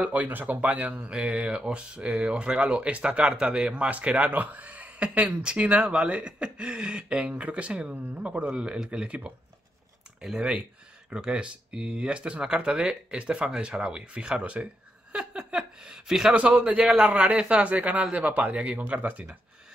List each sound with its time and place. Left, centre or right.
0.0 s speech: right
8.5 s speech: centre
10.2 s speech: centre
15.1 s a sound: centre
16.3 s speech: right